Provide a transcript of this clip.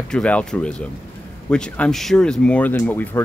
Of altruism, which I'm sure is more than what we've heard.